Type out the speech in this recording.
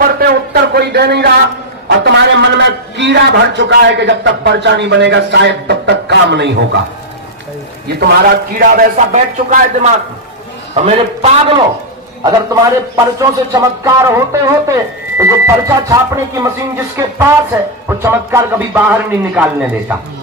पड़ते हैं, उत्तर कोई दे नहीं रहा, और तुम्हारे मन में कीड़ा भर चुका है कि जब तक पर्चा नहीं बनेगा शायद तब तक काम नहीं होगा। ये तुम्हारा कीड़ा वैसा बैठ चुका है दिमाग में। और मेरे पागलों, अगर तुम्हारे पर्चों से चमत्कार होते होते तो जो पर्चा छापने की मशीन जिसके पास है वो चमत्कार कभी बाहर नहीं निकालने देता।